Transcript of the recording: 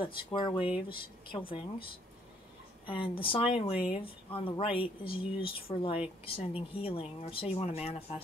That square waves kill things. And the sine wave on the right is used for like sending healing, or say you want to manifest.